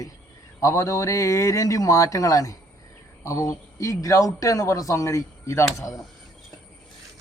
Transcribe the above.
അപ്പോൾ അത് ഓരോ ഏരിയന്റെ മാറ്റങ്ങളാണ്. അപ്പോൾ ഈ ഗ്രൗട്ട് എന്ന് പറഞ്ഞ സംഗതി ഇതാണ് സാധനം.